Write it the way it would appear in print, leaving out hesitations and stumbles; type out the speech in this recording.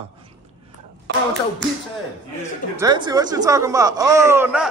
I want your bitch ass. JT, what you talking about? Oh, not.